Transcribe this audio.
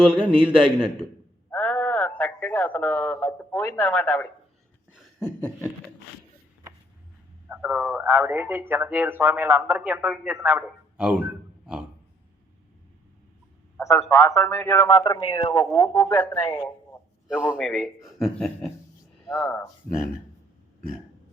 గా నీళ్ళు తాగినట్టు. చక్కగా అసలు మర్చిపోయింది అనమాట ఆవిడకి. అసలు ఆవిడేంటి చిన్నజీయర్ స్వామి అందరికీ ఇంటర్వ్యూ చేసిన ఆవిడ. అవును అవును. అసలు సోషల్ మీడియాలో మాత్రం మీ ఒక ఊపు ఊపేస్తున్నాయి ప్రభు మీవి. నాన్న.